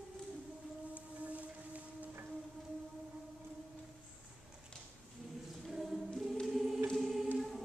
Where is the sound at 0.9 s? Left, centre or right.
Right.